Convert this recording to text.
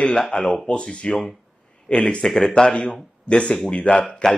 A la oposición el exsecretario de Seguridad.